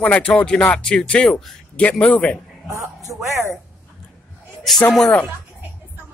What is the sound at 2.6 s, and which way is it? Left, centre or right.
Speech, right.